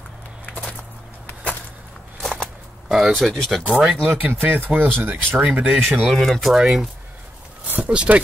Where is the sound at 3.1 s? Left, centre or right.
Centre.